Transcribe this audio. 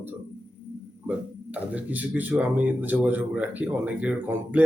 But তাদের কিছু কিছু আমি যোগাযোগ রাখি, অনেকের কমপ্লেন।